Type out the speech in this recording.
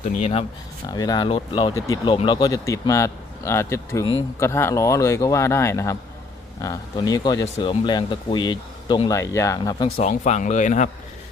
ตัวนี้นะครับเวลารถเราจะติดลมเราก็จะติดมาอาจจะถึงกระทะล้อเลยก็ว่าได้นะครับ ตัวนี้ก็จะเสริมแรงตะกุยตรงไหล่ยางนะครับ ทั้งสองฝั่งเลยนะครับ